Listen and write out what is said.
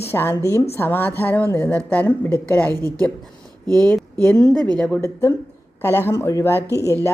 ശാന്തിയും സമാധാനവും നിലനിർത്താനും മിടുക്കരായിരിക്കും. എന്ത് വില കൊടുത്തും കലഹം ഒഴിവാക്കി.